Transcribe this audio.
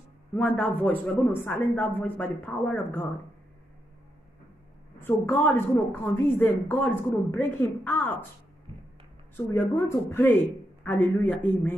want that voice. We are going to silence that voice by the power of God. So God is going to convince them. God is going to bring him out. So we are going to pray. Hallelujah. Amen.